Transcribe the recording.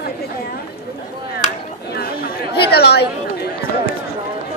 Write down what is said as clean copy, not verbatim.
Hit the light.